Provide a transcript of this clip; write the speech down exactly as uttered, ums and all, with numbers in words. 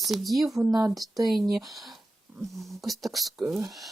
Сидів на дитині, якось так.